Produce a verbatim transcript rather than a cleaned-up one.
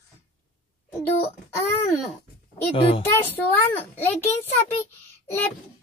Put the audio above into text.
Do ano e do Ah. terceiro ano, quem sabe ler.